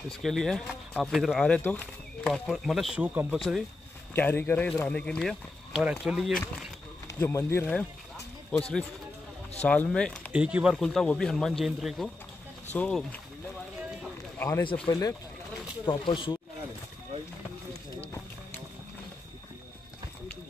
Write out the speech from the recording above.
इसके लिए आप इधर आ रहे तो प्रॉपर मतलब शू कंपलसरी कैरी करें इधर आने के लिए। और एक्चुअली ये जो मंदिर है वो सिर्फ साल में एक ही बार खुलता, वो भी हनुमान जयंती को। सो आने से पहले प्रॉपर शू।